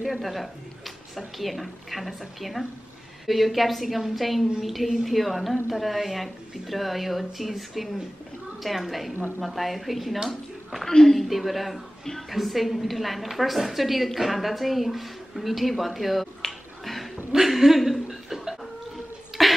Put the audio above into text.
थियो तर सकिएन, खान सकिएन। यो क्याप्सिकम चाहिँ मिठै थियो होइन, तर यहाँभित्र यो चिज क्रिम चाहिँ हामीलाई मतमतायो खोइ किन, अनि त्यही भएर खासै मिठो लागेन। फर्स्टचोटि खाँदा चाहिँ मिठै भएको थियो।